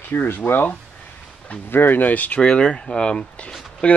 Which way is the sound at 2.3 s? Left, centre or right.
Left.